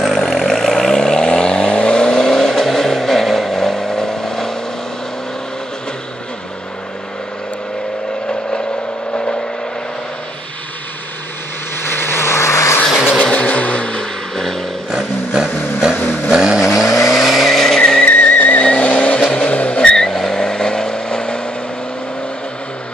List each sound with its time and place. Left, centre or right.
0.0 s vehicle: centre
8.3 s vehicle: centre
9.1 s vehicle: left
11.9 s vehicle: left
13.5 s vehicle: left
14.3 s vehicle: centre
15.3 s vehicle: centre
18.3 s vehicle: left
18.6 s vehicle: left
20.0 s vehicle: centre